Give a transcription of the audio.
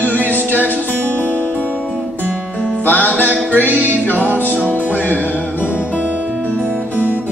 East Texas, find that graveyard somewhere.